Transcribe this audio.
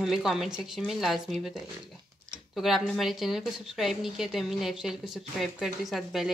हमें comment section में लाजमी बताइएगा। तो अगर आपने हमारे चैनल को सब्सक्राइब नहीं किया तो एमी लाइफस्टाइल को सब्सक्राइब कर दे, साथ बेल।